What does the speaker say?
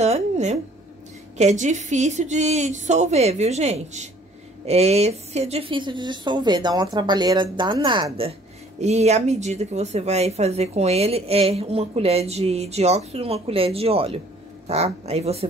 Né? Que é difícil de dissolver, viu, gente? Esse é difícil de dissolver, dá uma trabalheira danada. E a medida que você vai fazer com ele é uma colher de óxido, uma colher de óleo, tá? Aí você